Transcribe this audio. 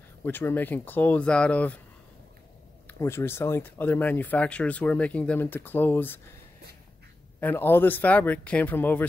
which we're making clothes out of, which we're selling to other manufacturers who are making them into clothes. And all this fabric came from.